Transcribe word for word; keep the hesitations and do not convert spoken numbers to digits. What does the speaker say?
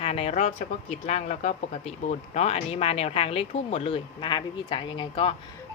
ในรอบเฉพาะกิจล่างแล้วก็ปกติบนเนาะอันนี้มาแนวทางเลขทูบหมดเลยนะคะพี่ๆจ๋ายังไงก็